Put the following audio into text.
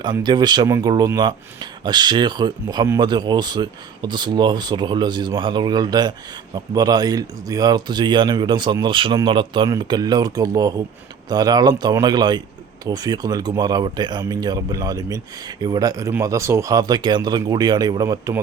അന്ത്യവിശ്രമം കൊള്ളുന്ന അഷേഖ് മുഹമ്മദ് ഗൗസ് ഖദ്ദസല്ലാഹു സിർറഹുൽ അസീസ് മഹാനവറുകളുടെ മഖ്ബറയിൽ സിയാറത്ത് ചെയ്യാനും ഇവിടം സന്ദർശനം നടത്താനും നമുക്കെല്ലാവർക്കും അള്ളാഹു ധാരാളം തവണകളായി തൗഫീഖ് നൽകുമാറാവട്ടെ. ആമീൻ യാ റബ്ബൽ ആലമീൻ. ഇവിടെ ഒരു മതസൗഹാർദ്ദ കേന്ദ്രം കൂടിയാണ്. ഇവിടെ മറ്റു.